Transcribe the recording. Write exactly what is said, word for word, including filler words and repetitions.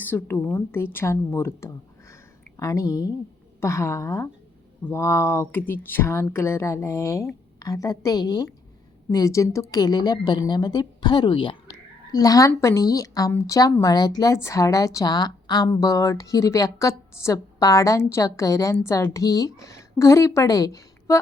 सुटून ते छान मुरतं. आणि पहा, वाव, किती छान कलर आला आहे. आता ते निर्जंतुक केलेल्या बरण्यामध्ये भरूया. लहानपणी आमच्या मळ्यातल्या झाडाच्या आंबट हिरव्या कच्च पाडांच्या कैऱ्यांचा ढीग घरी पडे व.